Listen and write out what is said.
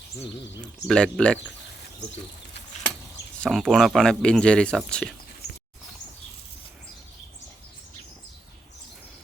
Black black, સંપૂર્ણપણે બિનઝેરી સાપ છે.